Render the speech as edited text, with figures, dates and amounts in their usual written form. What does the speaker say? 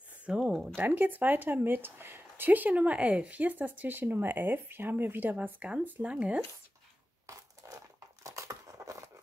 So, dann geht's weiter mit Türchen Nummer 11. Hier ist das Türchen Nummer 11. Hier haben wir wieder was ganz Langes.